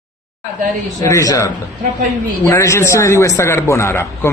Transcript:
Richard, Richard, troppa invidia. Una recensione di questa carbonara.